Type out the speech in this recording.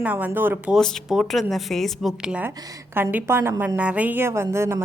நான் வந்து ஒரு போஸ்ட் போட்டிருந்தேன் ஃபேஸ்புக்கில். கண்டிப்பாக நம்ம நிறைய வந்து நம்ம.